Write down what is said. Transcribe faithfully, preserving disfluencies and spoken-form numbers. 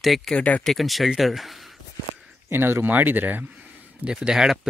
They could have taken shelter. ಏನಾದರೂ ಮಾಡಿದರೆ, if they had a.